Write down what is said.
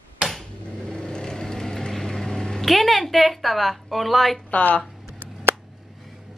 Kenen tehtävä on laittaa?